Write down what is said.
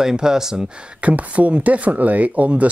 Same person can perform differently on the